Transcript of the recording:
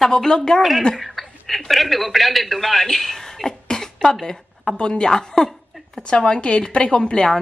Stavo vloggando. Però il mio compleanno è domani. Vabbè, abbondiamo. Facciamo anche il pre-compleanno.